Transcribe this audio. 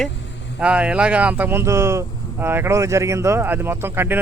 ఎలాగ అంతకుముందు ఎక్కడ వరకు జరిగిందో అది మొత్తం కంటిన్యూ.